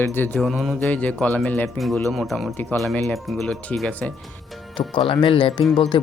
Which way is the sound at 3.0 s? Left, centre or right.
Centre.